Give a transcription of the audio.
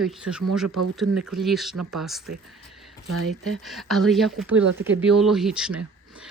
Це ж може паутинний кліщ напасти. Знаєте? Але я купила таке біологічне.